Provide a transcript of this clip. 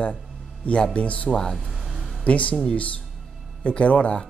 E abençoado. Pense nisso. Eu quero orar.